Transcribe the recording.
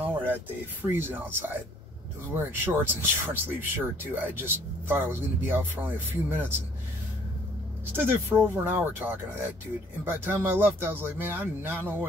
Hour that day, freezing outside. I was wearing shorts and short sleeve shirt too. I just thought I was going to be out for only a few minutes and stood there for over an hour talking to that dude. And by the time I left, I was like, man, I do not know what